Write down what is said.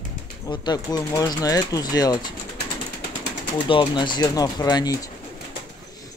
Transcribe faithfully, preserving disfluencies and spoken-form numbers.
Вот такую можно эту сделать. Удобно зерно хранить.